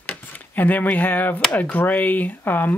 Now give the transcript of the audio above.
And then we have a gray